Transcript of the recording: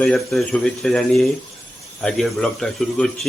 যাত্রার শুভেচ্ছা জানিয়ে আজকের ব্লগটা শুরু করছি।